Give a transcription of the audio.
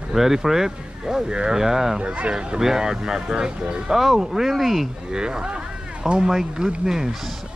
Ready for it? Oh, yeah. Yeah. They said tomorrow's my birthday. Oh, really? Yeah. Oh my goodness.